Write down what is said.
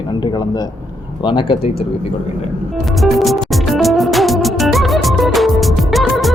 நன்றி கலந்த வணக்கத்தை தெரிவித்துக் கொள்கின்றேன்.